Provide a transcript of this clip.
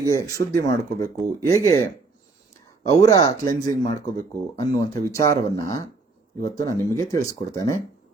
ಶುದ್ಧಿ ಮಾಡ್ಕೋಬೇಕು, ಹೇಗೆ ಅವರ ಕ್ಲೆನ್ಸಿಂಗ್ ಮಾಡ್ಕೋಬೇಕು ಅನ್ನುವಂಥ ವಿಚಾರವನ್ನು ಇವತ್ತು ನಾನು ನಿಮಗೆ ತಿಳಿಸ್ಕೊಡ್ತೇನೆ.